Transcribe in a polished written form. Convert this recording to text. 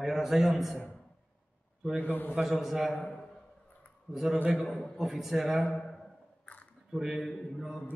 Majora Zająca, którego uważał za wzorowego oficera, który no,